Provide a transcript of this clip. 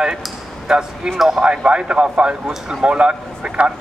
Dass ihm noch ein weiterer Fall Gustl Mollath bekannt